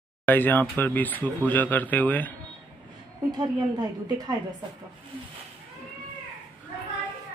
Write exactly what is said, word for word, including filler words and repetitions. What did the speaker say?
Guys यहाँ पर बिस्सू पूजा करते हुए। थरिया में धई दू, दिखाई दे सबको।